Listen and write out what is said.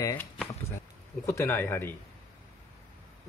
アップさん。怒ってない、やはり。